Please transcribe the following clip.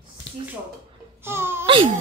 Sea salt.